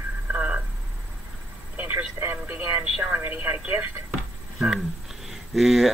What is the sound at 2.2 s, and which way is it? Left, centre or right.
Speech, right.